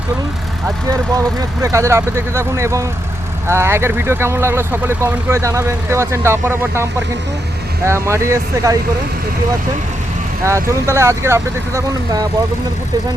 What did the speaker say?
চলুন আজকের বড়গোপীনাথপুরে কাজের আপডেট দেখতে থাকুন এবং আগের ভিডিও কেমন লাগলো সকলে কমেন্ট করে জানাবেন। দেখতে পাচ্ছেন ডাম্পার ওপর ডাম্পার কিন্তু মাটি এসছে গাড়ি করে, দেখতে পাচ্ছেন। চলুন তাহলে আজকের আপডেট দেখতে থাকুন বড়গোপীনাথপুর স্টেশন।